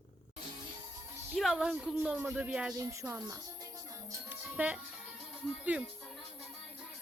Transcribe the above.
Bir Allah'ın kulunun olmadığı bir yerdeyim şu anda. Ve mutluyum.